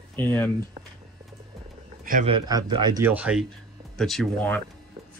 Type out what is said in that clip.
and have it at the ideal height that you want.